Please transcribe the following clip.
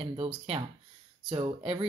And those count. So every